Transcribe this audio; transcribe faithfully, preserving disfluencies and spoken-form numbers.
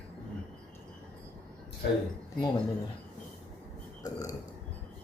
खाइए। मुंह बंद है मेरा।